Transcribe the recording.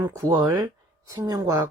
9월 생명과학.